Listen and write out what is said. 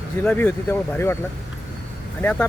जिलाबी होती, त्यामुळे भारी वाटलं. आणि आता.